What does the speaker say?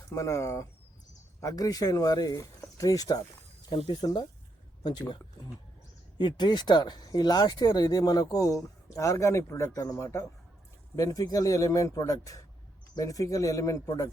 మన అగ్రిషైన్ వారి tree star కనిపిస్తుందా మంచిగా? ఈ ట్రీ స్టార్ ఈ లాస్ట్ ఇయర్ ఇది మనకు ఆర్గానిక్ ప్రొడక్ట్ అన్నమాట. Beneficial element product.